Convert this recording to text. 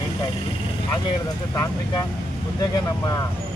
ಹೇಳ್ತಾ ಇದ್ದೀವಿ. ಆಗಲೇ ಹೇಳಿದಂತೆ ತಾಂತ್ರಿಕ ಹುದ್ದೆಗೆ ನಮ್ಮ.